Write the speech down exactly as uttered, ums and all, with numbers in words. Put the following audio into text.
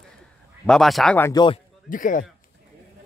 Ba ba xã các bạn vô dứt cái rồi.